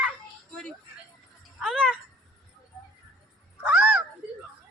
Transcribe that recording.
അമ്മ.